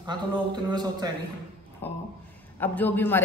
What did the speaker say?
हाँ, तो लोग तो इन्हें सोचा है नहीं। हाँ, अब जो भी हमारे।